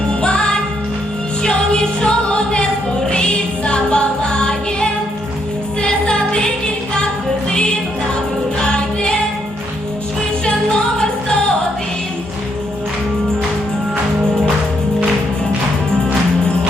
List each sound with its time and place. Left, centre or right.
0.1 s music: left
1.5 s music: left
8.6 s music: left
10.4 s music: left